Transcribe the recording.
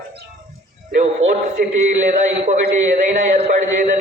నువ్వు fourth city లేదా ఇంకొకటి ఏదైనా ఏర్పాటు చేయదని.